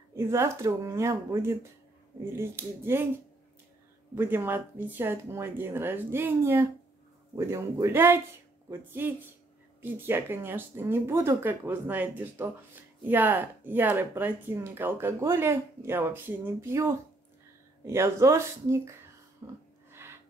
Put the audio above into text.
И завтра у меня будет великий день. Будем отмечать мой день рождения. Будем гулять, кутить. Пить я, конечно, не буду, как вы знаете, что я ярый противник алкоголя. Я вообще не пью. Я зожник.